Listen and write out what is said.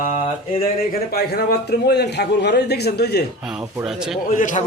আর এই দেখেন এখানে পায়খানা বাথরুম, ওই যে ঠাকুর ঘর, ওই দেখছেন তো, ওই যে হ্যাঁ, ওপরে আছে। ওই যে ঠাকুর।